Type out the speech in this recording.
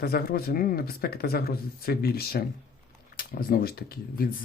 Та загрози, ну, небезпеки та загрози — це більше, знову ж таки, від